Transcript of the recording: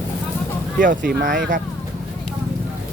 เปรี้ยว4ไม้ครับ